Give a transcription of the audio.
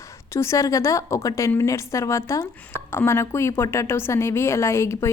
చూసారు కదా, ఒక 10 మినిట్స్ తర్వాత మనకు ఈ పొటాటోస్ అనేవి ఎలా ఏగిపోయాయి.